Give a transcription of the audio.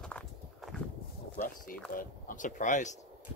A little rusty, but I'm surprised.